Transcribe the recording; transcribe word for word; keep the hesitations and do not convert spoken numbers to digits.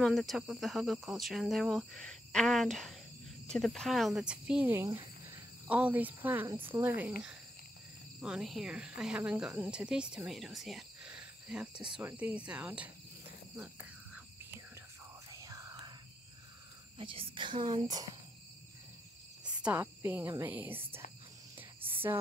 On the top of the hugelkultur, and they will add to the pile that's feeding all these plants living on here. I haven't gotten to these tomatoes yet. I have to sort these out. Look how beautiful they are. I just can't stop being amazed. So.